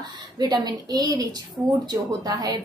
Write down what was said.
Vitamin A rich food जो होता है।